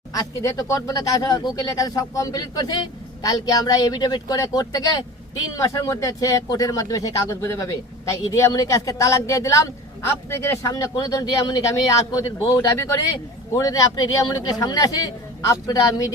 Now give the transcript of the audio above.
আজকে যেহেতু কোর্ট বলে কাজ উকিলের কাছে সব কমপ্লিট করছি, কালকে আমরা এফিডেভিট করে কোর্ট থেকে 3 মাসের মধ্যে সে কোর্টের মাধ্যমে সে কাগজ বুঝে পাবে। তাই রিয়ামণিকে আজকে তালাক দিয়ে দিলাম। আপনাদের সামনে কোনোদিন রিয়ামণিকে আমি আর কোনোদিন বউ দাবি করি, কোনোদিন আপনি রিয়ামণিকে সামনে আসি আপনারা।